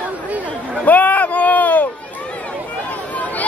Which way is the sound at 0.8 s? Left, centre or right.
Left.